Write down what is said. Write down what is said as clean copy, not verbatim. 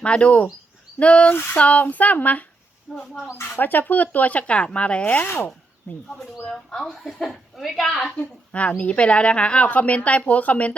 มาดูหนึ่งสองสามมา วัชพืชตัวฉกาจมาแล้ว นี่ เข้าไปดูแล้ว เอ้า ไม่กล้า หนีไปแล้วนะคะอ้าวคอมเมนต์ใต้โพสต์คอมเมนต์